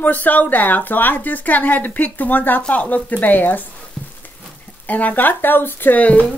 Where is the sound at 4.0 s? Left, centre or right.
Left.